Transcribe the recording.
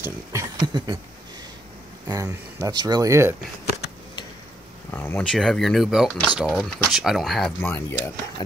And that's really it. Once you have your new belt installed, which I don't have mine yet. I